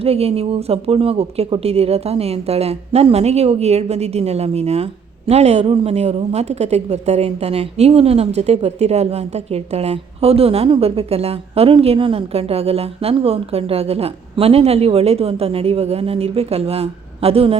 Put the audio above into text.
ಮದುವೆಗೆ ನೀವು ಸಂಪೂರ್ಣವಾಗಿ ಒಪ್ಪಿಗೆ ಕೊಟ್ಟಿದ್ದೀರಾ ತಾನೇ ಅಂತಾಳೆ. ನಾನು ಮನೆಗೆ ಹೋಗಿ ಹೇಳ್ ಬಂದಿದ್ದೀನಲ್ಲ ಮೀನಾ, ನಾಳೆ ಅರುಣ್ ಮನೆಯವರು ಮಾತುಕತೆಗೆ ಬರ್ತಾರೆ ಅಂತಾನೆ. ನೀವು ನಮ್ಮ ಜೊತೆ ಬರ್ತೀರಾ ಅಲ್ವಾ ಅಂತ ಕೇಳ್ತಾಳೆ. ಹೌದು, ನಾನು ಬರ್ಬೇಕಲ್ಲ, ಅರುಣ್ಗೇನೋ ನಾನು ಕಂಡ್ರಾಗಲ್ಲ, ನನಗೂ ಅವ್ನು ಕಂಡ್ರಾಗಲ್ಲ. ಮನೆಯಲ್ಲಿ ಒಳ್ಳೇದು ಅಂತ ನಡೆಯುವಾಗ ನಾನು ಇರ್ಬೇಕಲ್ವಾ, ಅದು.